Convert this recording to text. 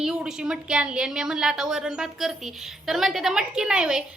एवढीशी मटकी आणली आणि मी म्हणलं आता वरण भात करती, तर म्हणते तर मटकी नाही वय.